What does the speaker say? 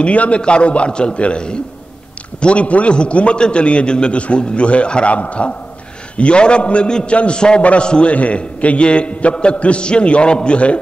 दुनिया में कारोबार चलते रहे, पूरी पूरी हुकूमतें चली हैं जिनमें कि सूद जो है हराम था। यूरोप में भी चंद सौ बरस हुए हैं कि ये जब तक क्रिश्चियन यूरोप जो है।